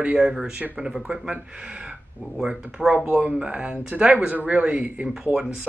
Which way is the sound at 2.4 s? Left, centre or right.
Centre.